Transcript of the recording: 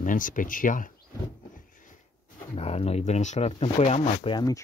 Special. Dar noi vrem să-l arătăm pe ăia mari, pe ăia mici.